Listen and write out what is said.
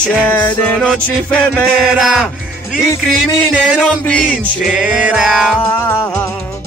Succede non ci fermerà, il crimine non vincerà.